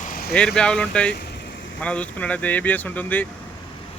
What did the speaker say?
Air బ్యాగులు ఉంటాయి. మనం చూసుకున్నట్టయితే ఏబిఎస్ ఉంటుంది.